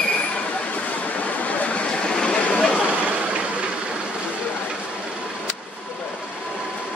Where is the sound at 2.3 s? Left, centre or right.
Left.